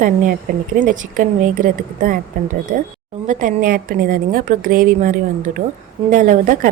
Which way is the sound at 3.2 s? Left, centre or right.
Right.